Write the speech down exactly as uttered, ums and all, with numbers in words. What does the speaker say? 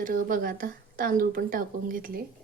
तर बघा, आता तांदूळ पण टाकून घेतले.